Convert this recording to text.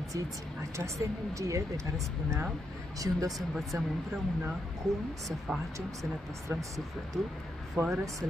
Simțiți această energie de care spuneam și unde o să învățăm împreună cum să facem să ne păstrăm sufletul fără să